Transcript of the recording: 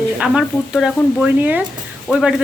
আমার পুত্র এখন বই নিয়ে ওই বাড়িতে।